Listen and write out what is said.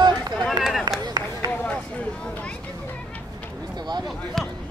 Tuviste varios.